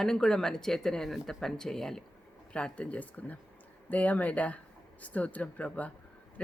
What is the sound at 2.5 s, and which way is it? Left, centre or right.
Speech, centre.